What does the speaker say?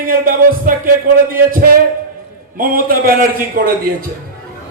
এর ব্যবস্থা কে করে দিয়েছে? মমতা ব্যানার্জি করে দিয়েছে।